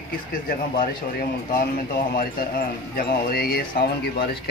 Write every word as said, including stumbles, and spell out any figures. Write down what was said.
किस किस जगह बारिश हो रही है। मुल्तान में तो हमारी जगह हो रही है ये सावन की बारिश।